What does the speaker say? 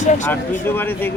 আর দুইবারে দেখবেন।